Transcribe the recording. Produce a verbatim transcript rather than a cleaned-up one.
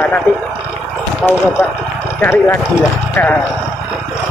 Nanti mau nyoba cari lagi lah. Nah.